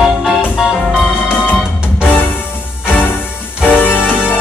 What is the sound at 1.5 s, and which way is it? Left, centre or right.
Music, left.